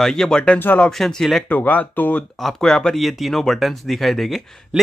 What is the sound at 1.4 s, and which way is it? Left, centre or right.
Speech, left.